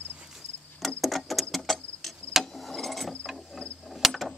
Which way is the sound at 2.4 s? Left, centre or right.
Centre.